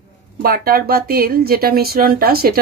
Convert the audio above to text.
Butter বা তেল যেটা মিশ্রণটা সেটা।